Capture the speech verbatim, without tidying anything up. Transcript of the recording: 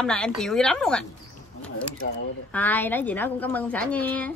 Là em chịu dữ lắm luôn à. Không hiểu sao hết. Hai nói gì nói cũng cảm ơn ông xã nha.